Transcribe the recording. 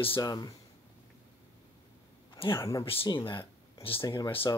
Yeah, I remember seeing that. Just thinking to myself,